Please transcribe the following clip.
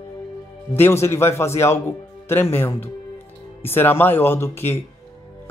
Deus, ele vai fazer algo tremendo e será maior do que